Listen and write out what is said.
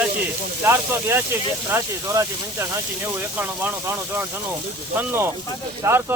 482, 83, 84, 85, 80, 90, 91, 92, 93, 94, 96, 96, 400.